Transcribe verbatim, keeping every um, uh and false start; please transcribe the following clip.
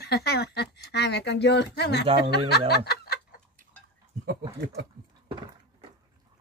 Hai, hai mẹ con vô luôn mà. Sao đi sao?